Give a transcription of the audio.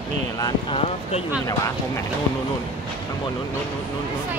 นี่ร้าน After You อยู่ไหนวะมุมไหนนู่นนู่นนู่นข้างบนนู่นนู่นนู่นนู่นนู่น。